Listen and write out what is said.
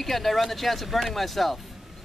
Weekend, I run the chance of burning myself.